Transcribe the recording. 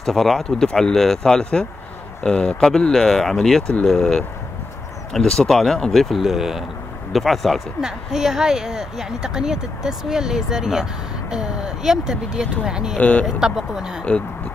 تفرعات، والدفعة الثالثة قبل عملية الاستطالة نضيف الدفعة الثالثة. نعم، هي هاي يعني تقنية التسوية الليزرية. نعم. يمتى بديتوا يعني تطبقونها؟